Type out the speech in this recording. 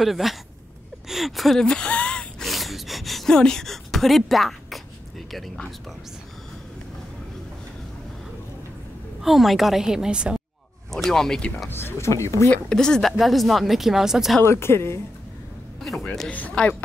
Put it back. Put it back. Getting goosebumps. No, put it back. You're getting goosebumps. Oh my god, I hate myself. What do you want, Mickey Mouse? Which one do you prefer? That is not Mickey Mouse. That's Hello Kitty. I'm going to wear this.